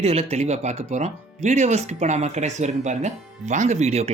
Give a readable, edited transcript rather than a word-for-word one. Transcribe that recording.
வீடியோவில் தெளிவாக பார்க்க போகிறோம். வீடியோவை ஸ்கிப் பண்ணாமல் கடைசி வரைக்கும் பாருங்கள். வாங்க வீடியோ.